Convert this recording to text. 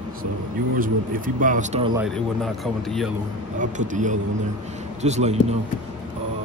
So yours will, if you buy a Starlight, it will not come with the yellow. I put the yellow in there, just let you know.